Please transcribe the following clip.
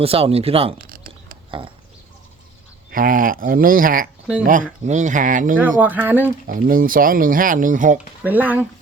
มื้อเช้านี่พี่น้อง 5 15 เนาะ 15 1 แล้วออก 51 12 15 16 เป็นล่าง